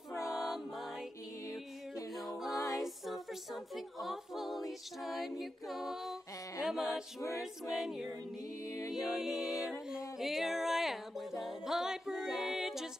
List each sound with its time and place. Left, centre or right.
0.3 s music: centre
2.1 s music: centre
2.5 s music: left
2.8 s a capella: centre
5.4 s music: centre
6.8 s a capella: left
7.7 s music: centre
8.6 s music: left
8.9 s music: centre